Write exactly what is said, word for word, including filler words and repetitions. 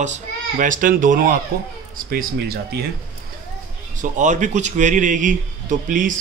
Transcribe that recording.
Western दोनों आपको space मिल जाती है। सो, और भी कुछ क्वेरी रहेगी तो प्लीज़।